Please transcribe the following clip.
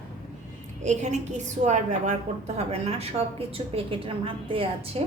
এখানে কিছু আর ব্যবহার করতে হবে না, সব কিছু প্যাকেটের মধ্যে আছে।